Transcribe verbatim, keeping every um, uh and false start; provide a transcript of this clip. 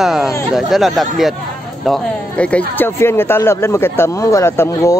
Đấy, rất là đặc biệt. Đó, cái cái chợ phiên người ta lập lên một cái tấm gọi là tấm gỗ.